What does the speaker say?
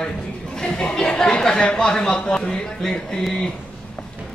Pikkasen vasemmalta puolelta flirttii.